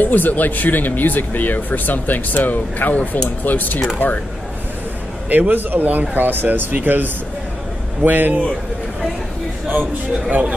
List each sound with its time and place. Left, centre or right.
0.0 s speech: left
5.3 s speech: right